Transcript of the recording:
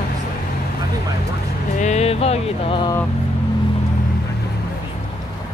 대박이다.